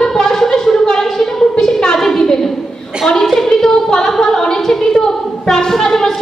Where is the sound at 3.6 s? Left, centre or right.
Centre.